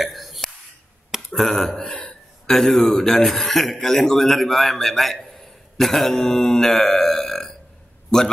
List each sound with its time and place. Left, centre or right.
0.0 s throat clearing: centre
1.3 s speech: centre
1.8 s speech: left
2.4 s a man's voice: centre